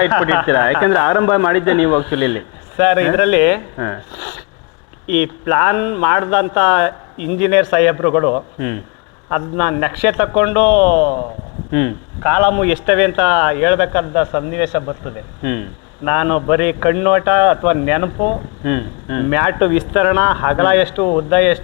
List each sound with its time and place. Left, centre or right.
0.0 s a man's voice: centre